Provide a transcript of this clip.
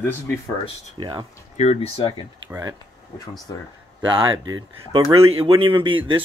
This would be first. Yeah. Here would be second. Right. Which one's third? The Ibe, dude. But really, it wouldn't even be, this